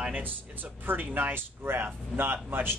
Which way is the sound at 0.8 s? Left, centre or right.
Right.